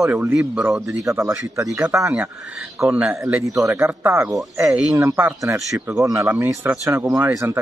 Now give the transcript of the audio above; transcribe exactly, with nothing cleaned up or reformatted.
Un libro dedicato alla città di Catania con l'editore Cartago e in partnership con l'amministrazione comunale di Santa